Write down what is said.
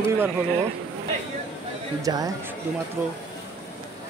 রবিবার হলো যায় শুধুমাত্র।